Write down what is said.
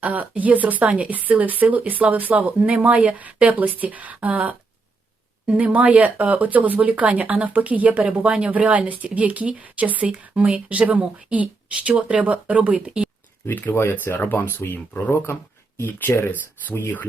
Є зростання із сили в силу, із слави в славу. Немає теплості, немає оцього зволікання, а навпаки, є перебування в реальності, в які часи ми живемо і що треба робити. І Відкриває це рабам своїм пророкам і через своїх.